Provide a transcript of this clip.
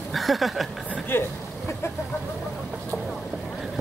すげえ。